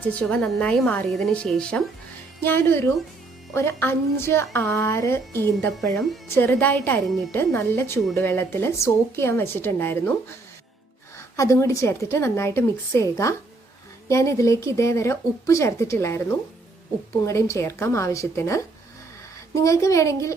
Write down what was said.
ചുവ നന്നായി മാറിയതിന് ശേഷം ഞാനൊരു 5-6 ഈന്തപ്പഴം ചെറുതായിട്ട് അരിഞ്ഞിട്ട് നല്ല ചൂടുവെള്ളത്തിൽ സോക്ക് ചെയ്യാൻ വെച്ചിട്ടുണ്ടായിരുന്നു. അതും കൂടി ചേർത്തിട്ട് നന്നായിട്ട് മിക്സ് ചെയ്യുക. ഞാൻ ഇതിലേക്ക് ഇതേവരെ ഉപ്പ് ചേർത്തിട്ടില്ലായിരുന്നു. ഉപ്പും കൂടെയും ചേർക്കാം ആവശ്യത്തിന്. നിങ്ങൾക്ക് വേണമെങ്കിൽ